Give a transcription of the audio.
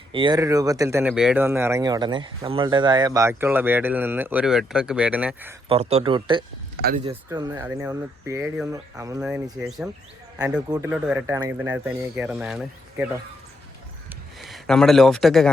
ഈ ഒരു രൂപത്തിൽ തന്നെ ബേഡ് വന്ന് ഇറങ്ങിയ ഉടനെ നമ്മളുടേതായ ബാക്കിയുള്ള ബേഡിൽ നിന്ന് ഒരു വെട്രക്ക് ബേഡിനെ പുറത്തോട്ട് വിട്ട് അത് ജസ്റ്റ് ഒന്ന് അതിനെ ഒന്ന് പേടി ഒന്ന് അമർന്നതിന് ശേഷം അതിന്റെ കൂട്ടിലോട്ട് വരട്ടാണെങ്കിൽ തന്നെ അത് തനിയെ കയറുന്നതാണ് കേട്ടോ. നമ്മുടെ ലോഫ്റ്റൊക്കെ.